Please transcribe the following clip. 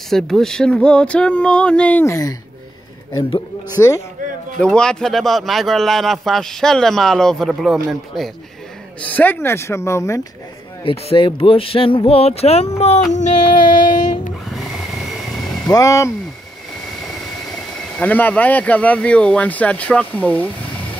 It's a bush and water morning. And see? The water about my girl line off, I shell them all over the blooming place. Signature moment. It's a bush and water morning. Bomb. And them have a heck of a view once that truck move.